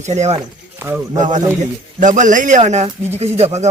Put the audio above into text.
પૈસા લેવાના. ડબલ લઈ લઈએ. ડબલ લઈ લેવાના, બીજી કશી દફા.